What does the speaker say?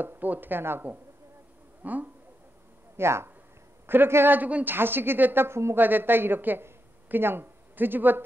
또 태어나고, 어? 야, 그렇게 해가지고는 자식이 됐다 부모가 됐다 이렇게 그냥 뒤집어.